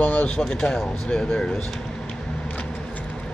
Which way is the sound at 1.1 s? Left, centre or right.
Centre.